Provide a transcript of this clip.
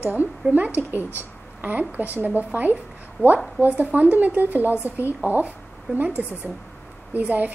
Term Romantic Age? And question number 5, what was the fundamental philosophy of Romanticism? These are a